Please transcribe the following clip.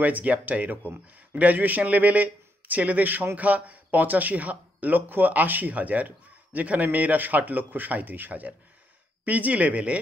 Wise গ্যাপটা এরকম। Graduation লেভেলে ছেলেদের সংখ্যা 85,80,000, যেখানে মেয়েরা 60,37,000। পিজি লেভেলে।